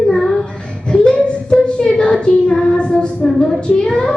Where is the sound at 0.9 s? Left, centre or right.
Left.